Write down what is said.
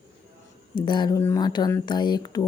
দারুণ মাটন, তাই একটু।